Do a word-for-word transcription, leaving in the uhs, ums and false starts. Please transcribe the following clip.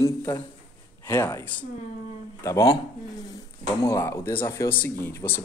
Trinta reais. Hum. Tá bom? Hum. Vamos lá. O desafio é o seguinte, você